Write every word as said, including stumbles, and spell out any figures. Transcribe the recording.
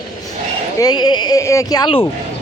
এই এ- এ- এ কি আলু?